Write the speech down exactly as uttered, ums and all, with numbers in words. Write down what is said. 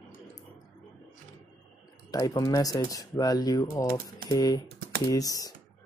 Type a message, value of a is.